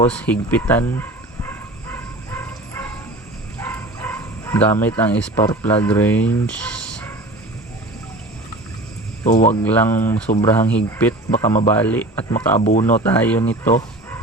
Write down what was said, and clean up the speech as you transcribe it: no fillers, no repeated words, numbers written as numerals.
Higpitan gamit ang spark plug wrench. So wag lang sobrang higpit, baka mabali at makaabuno tayo nito.